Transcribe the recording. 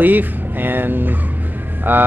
Leaf, and